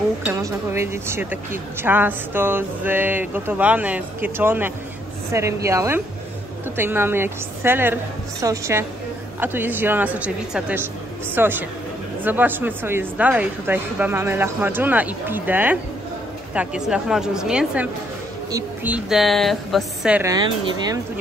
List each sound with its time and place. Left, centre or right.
0.2 s a woman's voice: centre